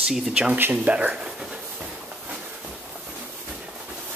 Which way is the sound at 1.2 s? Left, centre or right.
Centre.